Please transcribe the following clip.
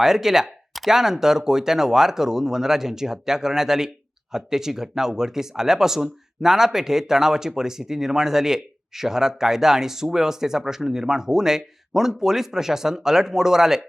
Fire केल्या. त्यानंतर कोयत्यानं वार करून वनराज यांची हत्या करण्यात आली. हत्येची घटना उघडकीस आल्यापासून नाना पेठेत तणावाची परिस्थिती निर्माण झाली आहे. शहरात कायदा आणि सुव्यवस्थेचा प्रश्न निर्माण होऊ नये म्हणून पोलीस प्रशासन अलर्ट मोडवर आले.